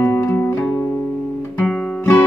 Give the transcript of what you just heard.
(no speech)